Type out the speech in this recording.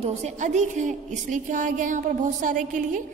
दो से अधिक हैं, इसलिए क्या आ गया यहाँ पर बहुत सारे के लिए?